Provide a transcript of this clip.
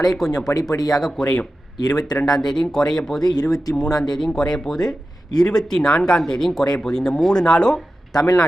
கொஞ்சம் படிப்படியாக குறையும். 22ஆம் தேதியும் குறைய போகுது, 23ஆம் தேதியும் குறைய போகுது, 24ஆம் தேதியும் குறைய போகுது. இந்த 3 நாளும் தமிழ்நாட்டில்.